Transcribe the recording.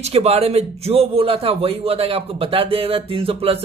के बारे में जो बोला था वही हुआ था। आपको बता दिया था 300 प्लस।